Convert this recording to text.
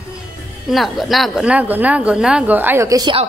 Nago, nago, nago, nago, nago. Ayo, Keisha,